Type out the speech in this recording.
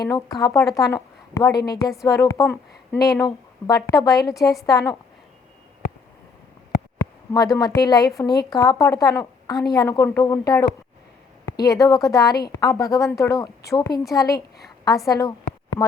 నేను కాపాడతాను. వాడి నిజ స్వరూపం నేను బట్ట బయలు చేస్తాను. మధుమతి లైఫ్ని కాపాడతాను అని అనుకుంటూ ఉంటాడు. ఏదో ఒక దారి ఆ భగవంతుడు చూపించాలి. అసలు.